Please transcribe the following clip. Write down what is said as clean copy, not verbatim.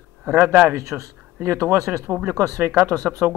Radavičius, Lietuvos Respublikos sveikatos apsaugos.